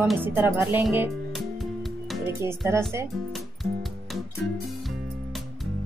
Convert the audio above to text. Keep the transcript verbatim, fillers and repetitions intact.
हम इसी तरह भर लेंगे। देखिए इस तरह से।